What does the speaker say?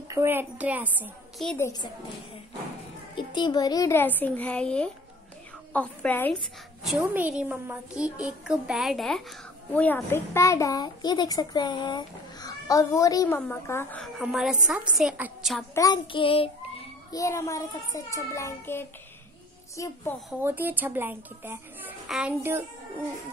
Dressing ये देख सकते हैं, इतनी बड़ी ड्रेसिंग है ये। और फ्रेंड्स, जो मेरी मम्मा की एक बेड है वो यहाँ पे एक बेड है, ये देख सकते हैं। और वो रही मम्मा का हमारा सबसे अच्छा ब्लैंकेट, ये रहा हमारा सबसे अच्छा ब्लैंकेट, ये बहुत ही अच्छा ब्लैंकेट है। एंड।